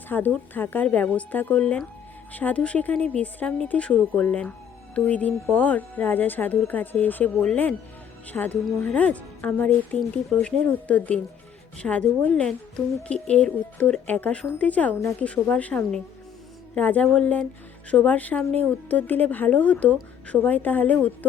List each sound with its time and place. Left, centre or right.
0.1 s speech: left
0.9 s speech: left
8.3 s speech: left